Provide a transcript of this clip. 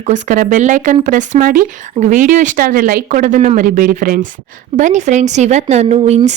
ಗೋಸ್ಕರ bell icon press ಮಾಡಿ. Video ಇಷ್ಟ ಆದರೆ ಲೈಕ್ ಕೊಡೋದನ್ನು ಮರಿಬೇಡಿ ಫ್ರೆಂಡ್ಸ್. ಬನ್ನಿ ಫ್ರೆಂಡ್ಸ್, ಇವತ್ತು ನಾನು.